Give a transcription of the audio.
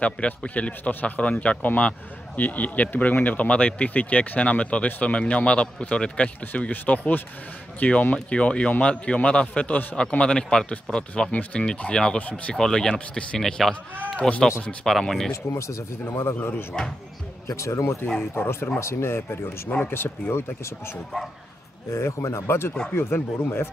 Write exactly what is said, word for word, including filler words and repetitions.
Απειρίας που είχε λείψει τόσα χρόνια και ακόμα για την προηγούμενη εβδομάδα ηττήθηκε έξι ένα με το Δίστο, με μια ομάδα που θεωρητικά έχει τους ίδιους στόχους και η, ομα, και η, η, ομα, και η ομάδα φέτος ακόμα δεν έχει πάρει τους πρώτους βαθμούς στην νίκη για να δώσουν ψυχολογία ένωψη της συνέχειας. Ο στόχος είναι της παραμονής. Εμείς που είμαστε σε αυτή την ομάδα γνωρίζουμε και ξέρουμε ότι το ρόστερ μας είναι περιορισμένο και σε ποιότητα και σε ποσότητα. Έχουμε ένα budget το οποίο δεν μπορούμε εύκολα.